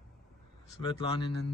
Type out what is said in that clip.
Svetlanin and